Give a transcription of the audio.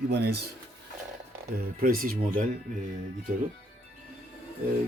Ibanez Prestige model gitarı.